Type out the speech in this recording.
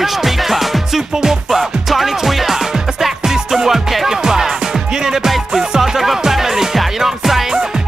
Speaker, super woofer, tiny tweeter, a stack system won't get you far. You need a bass bin, size of a family car, you know what I'm saying?